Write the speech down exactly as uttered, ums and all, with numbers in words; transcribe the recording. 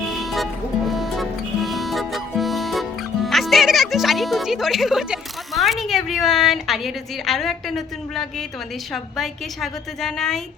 আসতে এদিকে একজন শাড়ি কুচি ধরে ঘুরছে। Morning everyone, area রুচির আরও একটা নতুন ব্লগে তোমাদের সবাইকে স্বাগত জানাই।